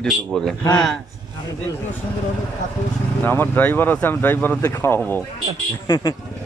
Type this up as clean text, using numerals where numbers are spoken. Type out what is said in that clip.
উপরে। হ্যাঁ। আমার ড্রাইভার আছে, আমি ড্রাইভারতে খাওয়াবো।